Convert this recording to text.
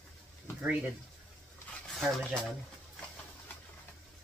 Grated Parmesan.